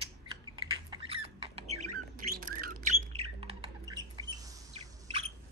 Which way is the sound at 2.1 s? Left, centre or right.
Right.